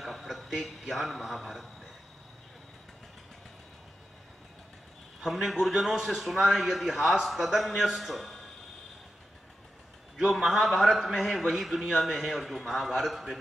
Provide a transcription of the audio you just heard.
का प्रत्येक ज्ञान महाभारत में है। हमने गुरुजनों से सुना है, यदि हास तदन्यस्त, जो महाभारत में है वही दुनिया में है, और जो महाभारत में